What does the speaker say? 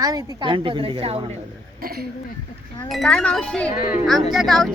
आणि ती काठपदराची आवडेल. काय मावशी, आमच्या गावची.